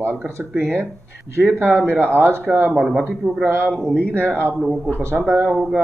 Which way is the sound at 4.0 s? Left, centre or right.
Left.